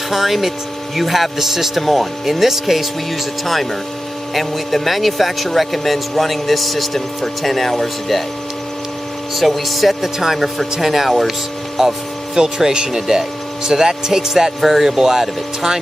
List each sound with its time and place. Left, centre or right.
0.1 s speech: centre
1.8 s speech: centre
2.2 s speech: centre
4.3 s speech: centre
9.4 s speech: centre
10.1 s speech: centre
10.4 s speech: centre
12.4 s speech: right
14.6 s speech: centre
14.9 s speech: centre